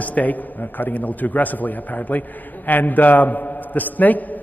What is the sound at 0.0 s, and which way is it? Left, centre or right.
A man's voice, left.